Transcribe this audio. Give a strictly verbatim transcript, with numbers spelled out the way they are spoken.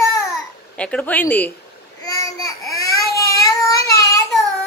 ఎక్కడ పోయింది?